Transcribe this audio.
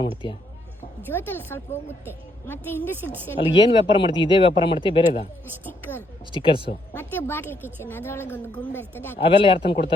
ಮಾಡ್ತೀಯಾ? ಜೋತಲ್ಲಿ ಸ್ವಲ್ಪ ಹೋಗುತ್ತೆ, ಮತ್ತೆ ಹಿಂದೆ ಸಿಕ್ಸ್. ಅಲ್ಲಿ ಏನು ವ್ಯಾಪಾರ ಮಾಡ್ತೀಯ? ಇದೇ ವ್ಯಾಪಾರ ಮಾಡ್ತೀಯ, ಬೇರೆದಾ? ಸ್ಟಿಕ್ಕರ್. ಸ್ಟಿಕ್ಕರ್ಸು. ಮತ್ತೆ ಬಾಟ್ಲಿ ಕಿಚನ್, ಅದರೊಳಗೆ ಒಂದು ಗೊಂಬೆ ಇರ್ತದೆ. ಅವೆಲ್ಲ ಯಾರು ತಂದು ಕೊಡ್ತಾರೆ?